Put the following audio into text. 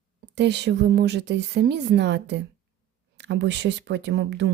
Те, що ви можете і самі знати, або щось потім обдумати.